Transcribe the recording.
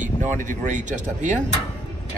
90 degree just up here.